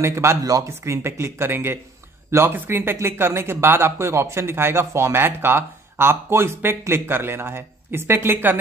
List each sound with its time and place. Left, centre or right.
0.0 s speech: right
0.4 s speech: right